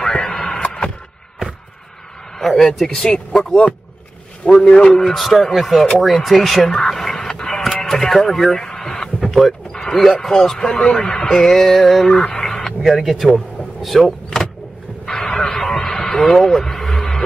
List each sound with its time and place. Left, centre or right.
0.0 s radio: centre
2.3 s speech: centre
2.9 s speech: centre
4.6 s a man's voice: left
4.9 s speech: centre
6.9 s vehicle: centre
9.4 s speech: centre
12.2 s radio: centre
12.8 s speech: centre
13.7 s vehicle: centre
15.0 s radio: centre